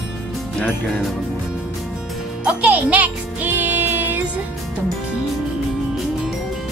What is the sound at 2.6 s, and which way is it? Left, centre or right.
Music, right.